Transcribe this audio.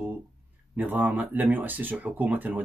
نظاما، لم يؤسسوا حكومة.